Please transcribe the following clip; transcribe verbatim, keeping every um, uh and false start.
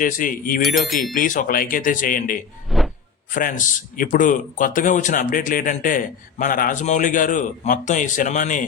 చేసి ఈ వీడియోకి ప్లీజ్ ఒక లైక్ అయితే చేయండి. ఫ్రెండ్స్, ఇప్పుడు కొత్తగా వచ్చిన అప్డేట్లు ఏంటంటే, మన రాజమౌళి గారు మొత్తం ఈ సినిమాని.